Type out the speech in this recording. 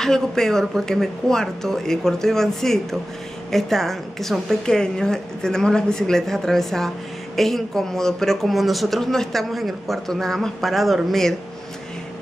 Algo peor porque mi cuarto y el cuarto de Ivancito están, que son pequeños, tenemos las bicicletas atravesadas, es incómodo, pero como nosotros no estamos en el cuarto nada más para dormir,